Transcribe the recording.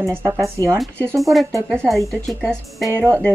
En esta ocasión. Sí es un corrector pesadito, chicas, pero de